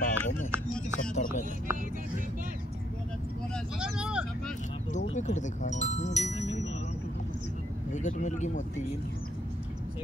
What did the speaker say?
में 70 पे 2 विकेट दिखा रहा है, विकेट मिल गई मोती।